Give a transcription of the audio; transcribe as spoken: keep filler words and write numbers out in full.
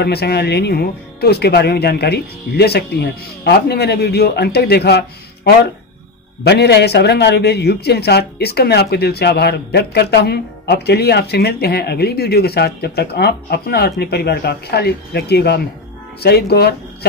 Information लेनी हो तो उसके बारे में जानकारी ले सकती हैं। आपने मेरा वीडियो अंत तक देखा और बने रहे सबरंग आयुर्वेद यूट्यूब चैनल के साथ, इसका मैं आपके दिल से आभार व्यक्त करता हूं। अब चलिए आपसे मिलते हैं अगली वीडियो के साथ। जब तक आप अपना और अपने परिवार का ख्याल रखिएगा। मैं सईद गौहर।